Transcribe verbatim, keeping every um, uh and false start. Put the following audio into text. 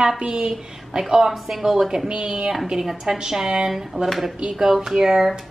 Happy, like, oh, I'm single, look at me, I'm getting attention, a little bit of ego here.